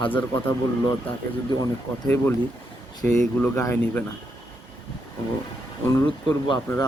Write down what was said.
হাজার কথা বললো, তাকে যদি অনেক কথাই বলি, সে এগুলো গায়ে নেবে না। অনুরোধ করব আপনারা।